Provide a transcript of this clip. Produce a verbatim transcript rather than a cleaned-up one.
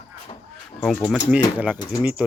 ของผมมันมีเอกลักษณ์ก็คือมีต้น